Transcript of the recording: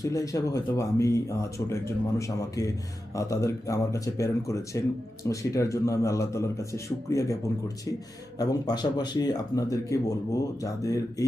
হিসাবে হয়তোবা আমি ছোট একজন মানুষ, আমাকে তাদের আমার কাছে প্রেরণ করেছেন, সেটার জন্য আমি আল্লাহ তাআলার কাছে শুকরিয়া জ্ঞাপন করছি। এবং পাশাপাশি আপনাদেরকে বলবো, যাদের এই